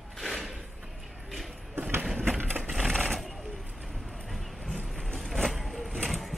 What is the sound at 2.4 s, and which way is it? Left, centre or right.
Typewriter, right.